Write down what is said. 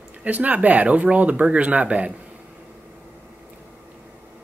It's not bad. Overall, the burger's not bad.